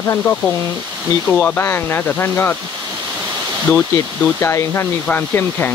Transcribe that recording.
ท่านก็คงมีกลัวบ้างนะแต่ท่านก็ ดูจิตดูใจของท่านมีความเข้มแข็ง